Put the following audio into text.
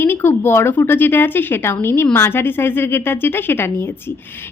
খুব বড় ফুটো যেটা আছে সেটাও নিইনি, মাঝারি সাইজের গ্রেটার যেটা সেটা নিয়েছি।